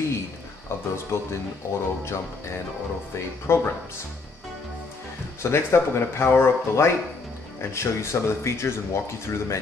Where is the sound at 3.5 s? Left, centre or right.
Left.